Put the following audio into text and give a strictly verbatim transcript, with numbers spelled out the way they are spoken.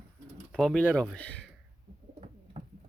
Po Millerowych.